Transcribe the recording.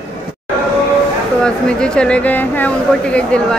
तो अस्मित जी चले गए हैं, उनको टिकट दिलवा।